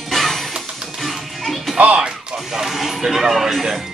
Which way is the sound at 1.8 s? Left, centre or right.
Right.